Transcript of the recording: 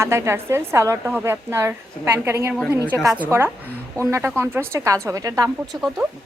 হাতায় টার্সেল, সালোয়ারটা হবে আপনার প্যান কাটিং এর মধ্যে, নিচে কাজ করা, ওড়নাটা কন্ট্রাস্টে কাজ হবে। এটার দাম পড়ছে কত?